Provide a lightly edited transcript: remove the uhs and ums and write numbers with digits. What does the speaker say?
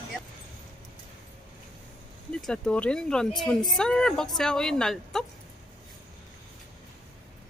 Ni tla turin rawn chhun sar bawk sia ui nalh tawp.